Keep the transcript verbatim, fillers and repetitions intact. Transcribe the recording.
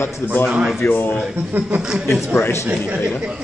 Got to the bottom of your inspiration here, Peter.